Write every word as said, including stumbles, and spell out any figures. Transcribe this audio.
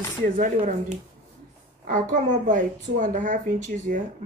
See exactly what I'm doing. I'll come up by two and a half inches here.